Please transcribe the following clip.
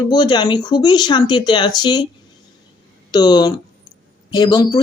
যে আমি খুবই শান্তিতে আছি। তো এবং।